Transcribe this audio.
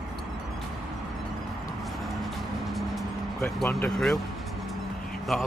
Quick wander through. Not a